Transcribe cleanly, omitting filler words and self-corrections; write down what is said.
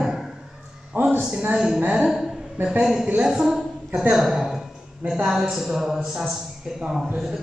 Όντως την άλλη μέρα με παίρνει τηλέφωνο, κατέβα κάτω. Μετά άλλαξε το σας και το.